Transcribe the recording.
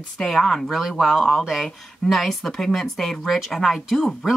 Stay on really well all day. Nice, the pigment stayed rich, and I do really